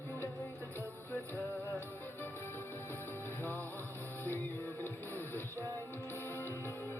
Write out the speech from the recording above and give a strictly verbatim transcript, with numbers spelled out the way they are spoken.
พียงใดจะทำเพื่อเธอ ขอเธออยู่เป็นคู่กับฉัน